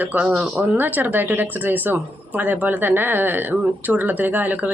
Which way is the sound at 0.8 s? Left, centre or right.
Right.